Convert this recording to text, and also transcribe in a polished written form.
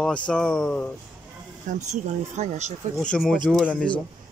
Ça me saoule dans les fringues à chaque fois. Grosso modo à la maison.